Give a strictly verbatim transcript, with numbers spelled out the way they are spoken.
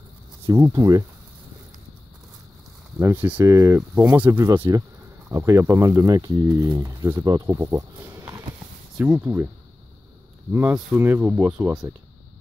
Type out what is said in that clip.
Si vous pouvez, même si c'est... Pour moi, c'est plus facile. Après, il y a pas mal de mecs qui... Je sais pas trop pourquoi. Si vous pouvez, maçonnez vos boisseaux à sec.